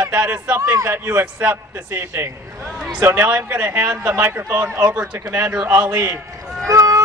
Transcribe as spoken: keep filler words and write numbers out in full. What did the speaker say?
That is something that you accept this evening. So now I'm going to hand the microphone over to Commander Ali.